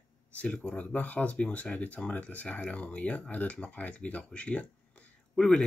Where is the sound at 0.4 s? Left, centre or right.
Centre.